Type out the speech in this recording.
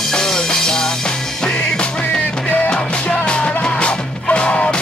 Seek redemption.